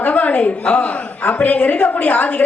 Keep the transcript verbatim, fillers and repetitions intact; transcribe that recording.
பகவானே, ஆ. அப்படி அங்க இருக்கக்கூடிய ஆதி.